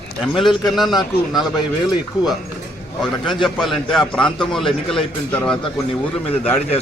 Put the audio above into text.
ఎమ్మెల్యేల కన్నా నాకు 40,000 ఎక్కువ. ఒక రకంగా చెప్పాలంటే ఆ ప్రాంతం వాళ్ళు ఎన్నికలు అయిపోయిన తర్వాత కొన్ని ఊర్ల మీద దాడి చేస్తారు.